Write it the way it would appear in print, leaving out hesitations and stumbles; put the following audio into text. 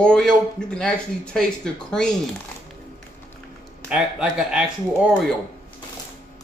Oreo, you can actually taste the cream like an actual Oreo.